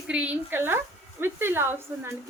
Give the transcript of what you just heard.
Green colour with ఇలా వస్తుందండి.